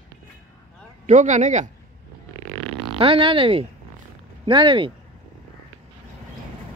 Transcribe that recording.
ٹوکا نہ کیا؟ ہاں، نہ ݙیویں۔ نہ ݙیویں۔